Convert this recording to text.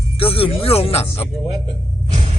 ก็คือโรงหนังครับ Secret weapon.